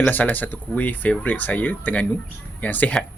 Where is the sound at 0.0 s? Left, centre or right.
Left.